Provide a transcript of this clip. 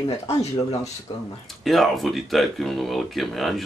Met Angelo langs te komen. Ja, voor die tijd kunnen we nog wel een keer met Angelo.